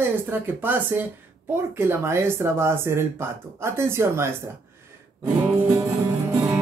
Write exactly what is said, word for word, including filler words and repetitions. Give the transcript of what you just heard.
Maestra que pase, porque la maestra va a hacer el pato. Atención, maestra.